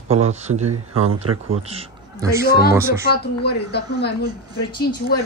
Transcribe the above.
Spălat de anul trecut și Dar eu am vreo 4 ori, dacă nu mai mult, vreo 5 ori.